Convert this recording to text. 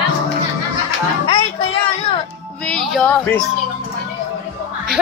Ay, kaya ano, video. Peace.